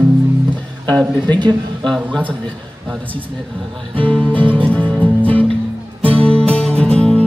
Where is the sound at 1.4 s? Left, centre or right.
Right.